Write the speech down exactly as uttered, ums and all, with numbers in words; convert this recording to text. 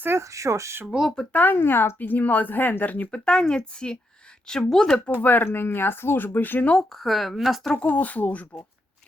Це що ж, було питання, піднімались гендерні питання ці. Чи буде повернення служби жінок е, на строкову службу?